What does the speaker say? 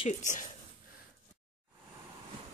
Shoots.